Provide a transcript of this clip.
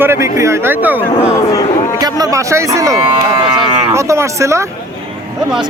করে বিক্রি হয়, তাই তো? কি আপনার বাসায় ছিল? কত মাস ছিল? মাস।